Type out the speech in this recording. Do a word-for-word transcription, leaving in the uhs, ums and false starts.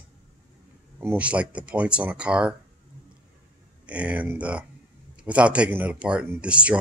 Almost like the points on a car, and uh, without taking it apart and destroying.